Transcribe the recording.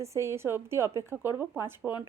সেই অবধি অপেক্ষা করব। পাঁচ ফোড়নটা।